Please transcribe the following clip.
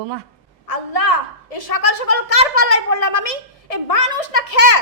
বৌমা। আল্লাহ, এই সকাল সকাল কার পাল্লায় পড়লাম আমি? এই মানুষ না খ্যাত।